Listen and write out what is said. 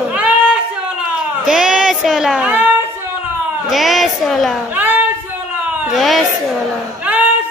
Jai Sevalal, Jai Sevalal, Jai Sevalal.